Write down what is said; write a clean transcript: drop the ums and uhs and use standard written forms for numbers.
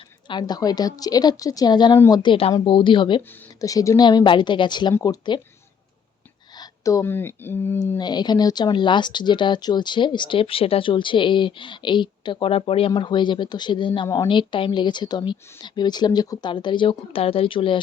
আর দেখো এটা হচ্ছে চেনা জানার মধ্যে, এটা আমার বৌদি হবে, তো সেই জন্যই আমি বাড়িতে গেছিলাম করতে। তো এখানে হচ্ছে আমার লাস্ট যেটা চলছে স্টেপ, সেটা চলছে। এইটা করার পরেই আমার হয়ে যাবে। তো সেদিন আমার অনেক টাইম লেগেছে, তো আমি ভেবেছিলাম যে খুব তাড়াতাড়ি যাবো, খুব তাড়াতাড়ি চলে আসবো।